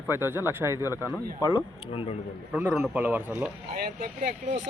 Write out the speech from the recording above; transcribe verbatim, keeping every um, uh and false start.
Five thousand, లక్ష ఐదు వేల కాను. పళ్ళు? రెండు రెండు పళ్ళు. రెండు రెండు పళ్ళ వరుసల్లో.